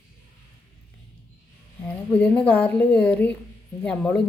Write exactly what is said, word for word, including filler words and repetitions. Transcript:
അങ്ങനെ പുതിയണ്ണ് കാറിൽ കയറി. നമ്മളും.